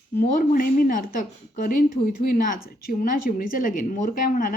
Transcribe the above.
मोर म्हणे मी नर्तक, करीन थुई थुई नाच, चिमणा चिमणीचे लगीन. मोर काय म्हणाला?